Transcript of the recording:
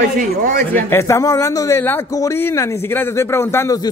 Hoy sí, hoy sí. Estamos hablando de la Corina, ni siquiera te estoy preguntando si